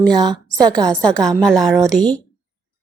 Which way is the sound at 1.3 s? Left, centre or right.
Centre.